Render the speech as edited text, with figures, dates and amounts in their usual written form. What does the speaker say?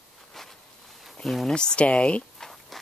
Fiona, stay.